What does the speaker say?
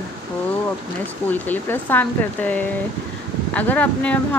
वो अपने स्कूल के लिए प्रस्थान करते हैं। अगर आपने अब।